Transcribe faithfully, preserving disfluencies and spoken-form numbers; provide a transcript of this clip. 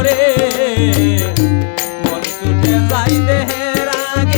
রে, মন ছুটে যাই দেহের আগে।